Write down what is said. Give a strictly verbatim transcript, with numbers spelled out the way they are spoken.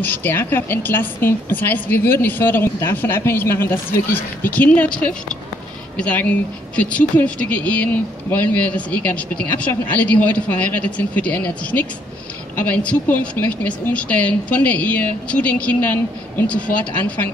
Stärker entlasten. Das heißt, wir würden die Förderung davon abhängig machen, dass es wirklich die Kinder trifft. Wir sagen, für zukünftige Ehen wollen wir das Ehegattensplitting abschaffen. Alle, die heute verheiratet sind, für die ändert sich nichts. Aber in Zukunft möchten wir es umstellen von der Ehe zu den Kindern und sofort anfangen.